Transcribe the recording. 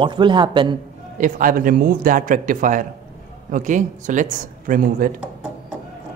What will happen if I will remove that rectifier? Okay, so let's remove it.